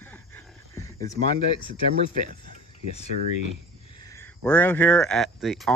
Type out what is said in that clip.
It's Monday, September 5th. Yes, sirree. We're out here at the